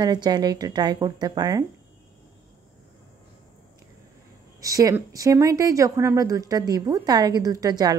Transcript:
তারা চাইলে এটা ট্রাই করতে পারেন। সেমাইটাই যখন আমরা দুধটা দিব তার আগে দুধটা জাল।